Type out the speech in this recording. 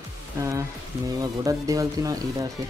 මේවා ගොඩක් දේවල් තියෙනවා. ඊට පස්සේ.